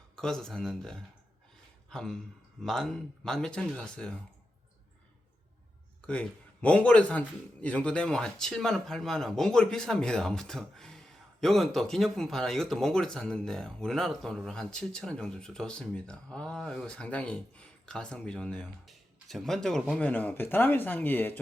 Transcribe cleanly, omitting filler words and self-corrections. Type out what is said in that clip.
거기서 샀는데 한 만 몇천 주 샀어요. 거의 몽골에서 한 이 정도 되면 한 7만원, 8만원. 몽골이 비쌉니다. 아무튼 여기는 또 기념품 파나 이것도 몽골에서 샀는데 우리나라 돈으로 한 7,000원 정도 줬습니다. 아, 이거 상당히 가성비 좋네요. 전반적으로 보면은 베트남에서 산 게.